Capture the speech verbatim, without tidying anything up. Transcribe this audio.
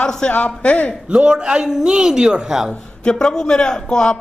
से आप हैं। Lord, I need your help. कि प्रभु मेरे को आप।